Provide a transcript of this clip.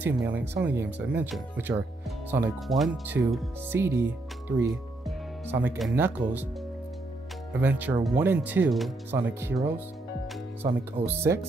Two mainline Sonic games I mentioned, which are Sonic 1, 2, CD, 3, Sonic and Knuckles, Adventure 1 and 2, Sonic Heroes, Sonic 06.